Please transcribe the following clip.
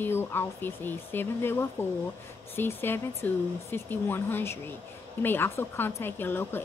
Office is 704-672-6100. You may also contact your local